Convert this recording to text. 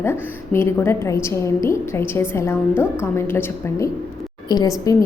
మీరు కూడా ట్రై చేయండి. ట్రై చేసి ఎలా ఉందో కామెంట్లో చెప్పండి. ఈ రెసిపీ.